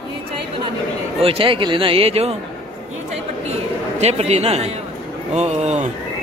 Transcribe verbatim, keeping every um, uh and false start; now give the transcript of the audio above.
ये चाय बनाने के लिए। ओ चाय के लिए ना, ये जो ये चाय पत्ती है। चाय पत्ती ना। ओ ओ।